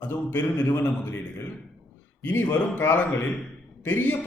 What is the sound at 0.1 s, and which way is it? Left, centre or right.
Speech, left.